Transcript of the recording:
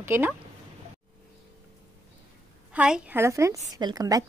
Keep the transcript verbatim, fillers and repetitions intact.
ఓకేనా? Hi hello friends, welcome back.